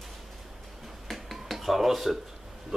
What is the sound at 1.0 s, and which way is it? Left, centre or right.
Finger snapping, centre.